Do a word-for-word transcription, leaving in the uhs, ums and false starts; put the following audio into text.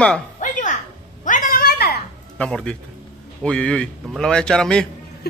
Última. Muérdala, muérdala. La mordiste. Uy, uy, uy. No me la voy a echar a mí.